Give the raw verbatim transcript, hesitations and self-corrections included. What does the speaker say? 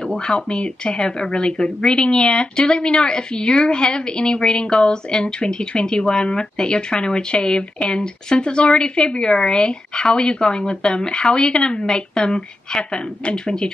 It will help me to have a really good reading year. Do let me know if you have any reading goals in twenty twenty-one that you're trying to achieve, and since it's already February, how are you going with them? How are you going to make them happen in twenty